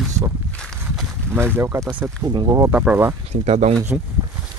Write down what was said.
Só. Mas é o Catacete Pulum. Vou voltar pra lá, tentar dar um zoom.